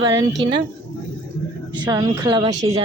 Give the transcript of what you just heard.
পারেন কি না শরণখোলাবাসী।